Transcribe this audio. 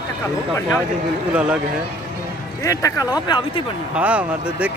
इनका पोज बिल्कुल अलग है। ये टकलवा पे अभी तो बढ़िया। हाँ मतलब देख।